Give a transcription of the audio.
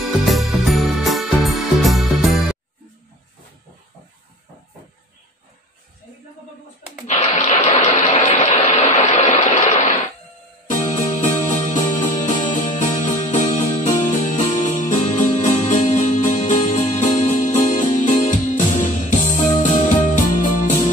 Ay, wait lang, papabukas pa lang.